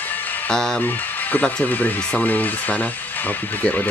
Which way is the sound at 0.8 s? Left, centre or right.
Left.